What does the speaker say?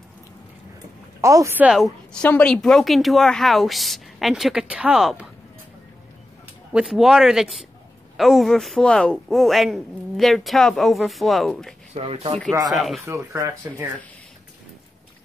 Also, somebody broke into our house and took a tub with water that's overflowed. Oh, and their tub overflowed. So we talked about having to fill the cracks in here.